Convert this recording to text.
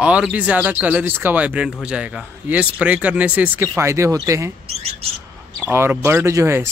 और भी ज़्यादा कलर इसका वाइब्रेंट हो जाएगा। ये स्प्रे करने से इसके फ़ायदे होते हैं और बर्ड जो है।